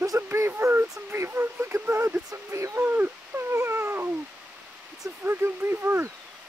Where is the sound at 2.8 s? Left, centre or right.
Right.